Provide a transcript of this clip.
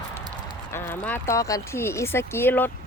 มาต่อกันที่อิซากิรถ